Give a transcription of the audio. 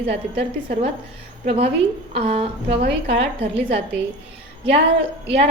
जाते, तर ती सर्वात प्रभावी काळात ठरली जाते. या.